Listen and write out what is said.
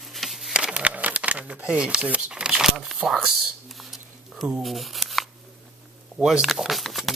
Turn the page. There's John Fox, who was the